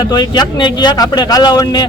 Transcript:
તો એ ક્યાંક ને ક્યાંક આપણે કાલાવડને.